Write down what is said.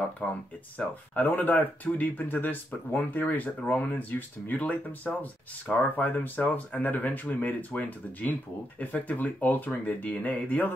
.com itself. I don't want to dive too deep into this, but one theory is that the Romulans used to mutilate themselves, scarify themselves, and that eventually made its way into the gene pool, effectively altering their DNA. The other